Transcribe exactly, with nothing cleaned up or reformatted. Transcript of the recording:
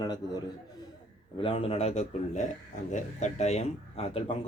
நடக்குது, ஒரு விழா ஒன்று நடக்கக்குள்ள அங்கே கட்டாயம் ஆட்கள் பங்கு.